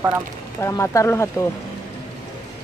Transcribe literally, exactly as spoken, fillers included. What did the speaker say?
Para, para matarlos a todos.